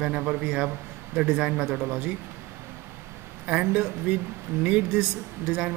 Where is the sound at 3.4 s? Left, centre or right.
Right.